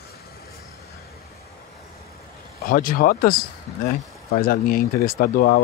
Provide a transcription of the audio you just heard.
Rod Rotas, né? Faz a linha interestadual.